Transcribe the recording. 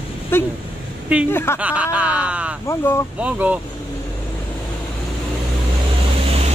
Ting. Ting. Monggo. Monggo.